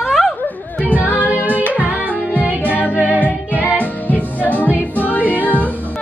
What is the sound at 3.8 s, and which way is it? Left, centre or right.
Music, left.